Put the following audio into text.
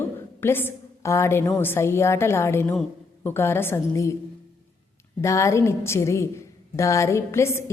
Plus ఆడెను, సయ్యాటలాడెను, ఉకార సంధి. దారినిచ్చిరి, దారి plus.